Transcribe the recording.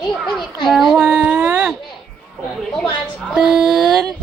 นาวา ตื่น